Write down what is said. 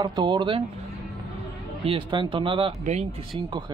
Cuarto orden y está entonada 25 Hz.